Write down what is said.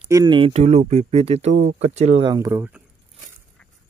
Ini dulu bibit itu kecil Kang Bro.